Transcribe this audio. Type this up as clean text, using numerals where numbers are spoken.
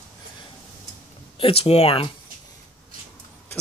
It's warm.